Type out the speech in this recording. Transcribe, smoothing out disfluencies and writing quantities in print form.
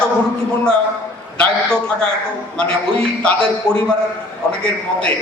গুরুত্বপূর্ণ দায়িত্ব থাকা এত মানে ওই তাদের পরিবারের অনেকের মতে।